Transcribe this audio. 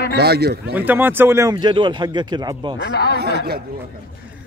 باقي. وانت ما تسوي لهم جدول حقك العباس. جدول.